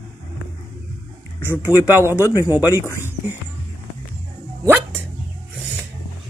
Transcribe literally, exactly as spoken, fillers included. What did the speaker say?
Je pourrais pas avoir d'autres, mais je m'en bats les couilles. What?